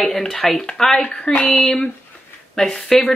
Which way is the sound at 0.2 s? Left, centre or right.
Centre.